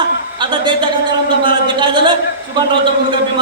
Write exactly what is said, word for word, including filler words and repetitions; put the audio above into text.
आता द्यायचा गंगारामचा महाराज. ते काय झालं, सुभानरावचा मुलगा बिमार.